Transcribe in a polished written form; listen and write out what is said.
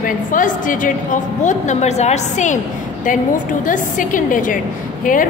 When first digit of both numbers are same, then move to the second digit. Here